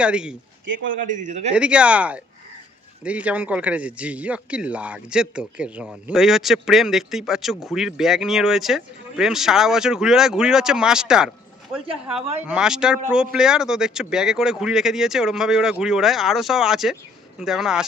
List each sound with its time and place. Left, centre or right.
0.0 s speech: centre
0.6 s a man's voice: right
1.0 s a man's voice: right
1.5 s speech: centre